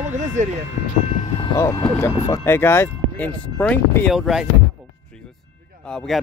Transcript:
Look at this idiot. Oh my God. Fuck. Hey guys, in Springfield right now. Oh, Jesus. We got